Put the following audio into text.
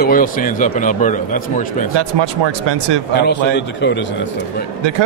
The oil sands up in Alberta, that's more expensive. That's much more expensive. And also the Dakotas and that stuff, right?